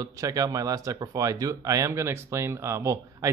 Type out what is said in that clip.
Check out my last deck profile. I am going to explain, well, I